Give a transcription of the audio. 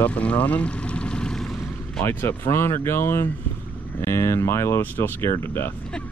Up and running. Lights up front are going, and Milo's still scared to death.